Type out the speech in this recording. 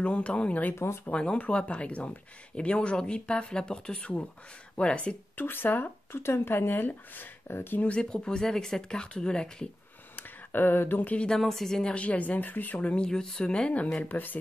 Longtemps une réponse pour un emploi par exemple. Et bien aujourd'hui, paf, la porte s'ouvre. Voilà, c'est tout ça, tout un panel qui nous est proposé avec cette carte de la clé. Donc évidemment, ces énergies, elles influent sur le milieu de semaine, mais elles peuvent